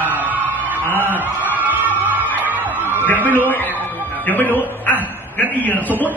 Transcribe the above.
ยังไม่รู้ ยังไม่รู้อ่ะงั้นอีกสมมติ